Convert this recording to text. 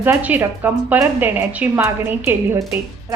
कर्जाची रक्कम परत देण्याची मागणी केली होती.